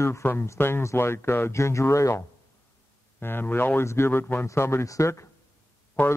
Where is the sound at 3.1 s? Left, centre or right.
Left.